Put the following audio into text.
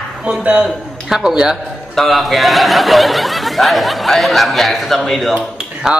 Monster. Hấp không vậy? Tao làm gà hấp luộc. Đây, em làm gà tatami được không?